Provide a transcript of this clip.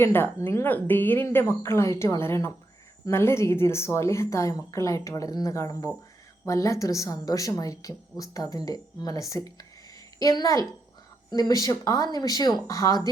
നിങ്ങൾ ദീനിന്റെ മക്കളായിട്ട് വളരണം. നല്ല രീതിയിൽ സ്വാലിഹത്തായ മക്കളായിട്ട് വളരുന്ന കാണുമ്പോൾ വല്ലാത്തൊരു സന്തോഷമായിരിക്കും ഉസ്താദിന്റെ മനസ്സിൽ. എന്നാൽ ആ നിമിഷവും ആദ്യം.